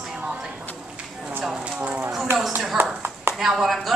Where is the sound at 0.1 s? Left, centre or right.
Centre.